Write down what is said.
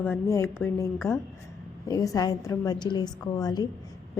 అవన్నీ అయిపోయినాయి. ఇంకా ఇక సాయంత్రం బజ్జీలు వేసుకోవాలి.